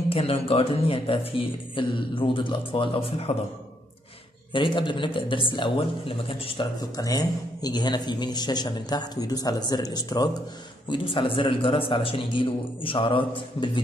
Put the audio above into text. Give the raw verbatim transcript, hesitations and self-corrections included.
Kindergarten يبقى في روضة الأطفال أو في الحضانة. يا ريت قبل ما نبدأ الدرس الأول، اللي ما كانش اشترك في القناة يجي هنا في يمين الشاشة من تحت ويدوس على زر الاشتراك ويدوس على زر الجرس علشان يجيله إشعارات بالفيديو.